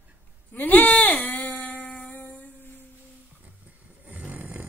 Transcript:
Na.